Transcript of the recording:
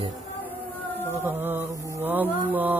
Allah.